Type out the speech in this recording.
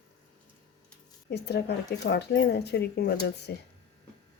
इस तरह करके काट लेना है छुरी की मदद से।